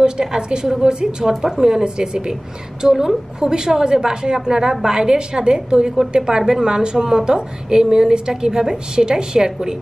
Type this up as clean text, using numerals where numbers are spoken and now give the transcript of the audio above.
আজকে শুরু করছি ঝটপট মেয়োনিজ রেসিপি। চলুন খুবই সহজে বাসায় আপনারা বাইরের স্বাদে তৈরি করতে পারবেন মানসম্মত এই মেয়োনিজটা কিভাবে, সেটাই শেয়ার করি।